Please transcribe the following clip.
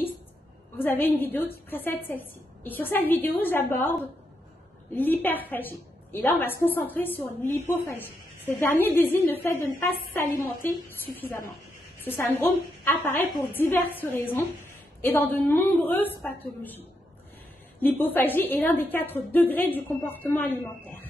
Vous avez une vidéo qui précède celle-ci. Et sur cette vidéo, j'aborde l'hyperphagie. Et là, on va se concentrer sur l'hypophagie. Ce dernier désigne le fait de ne pas s'alimenter suffisamment. Ce syndrome apparaît pour diverses raisons et dans de nombreuses pathologies. L'hypophagie est l'un des 4 degrés du comportement alimentaire.